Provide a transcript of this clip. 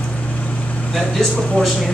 That disproportionately